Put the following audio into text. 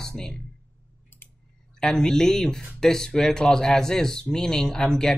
Name. And we leave this where clause as is, meaning I'm getting